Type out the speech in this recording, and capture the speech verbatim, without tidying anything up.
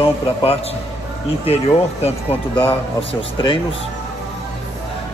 Para a parte interior, tanto quanto dá aos seus treinos.